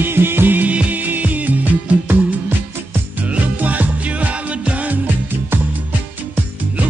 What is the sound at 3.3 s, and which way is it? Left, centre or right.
Music, right.